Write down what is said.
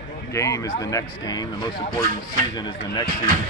Game is the next game. The most important season is the next season.